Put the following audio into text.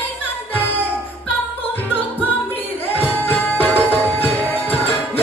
Mand'é pa mundu por mir'é.